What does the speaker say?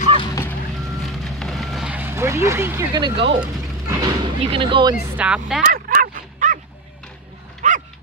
Where do you think you're gonna go? You gonna go and stop that?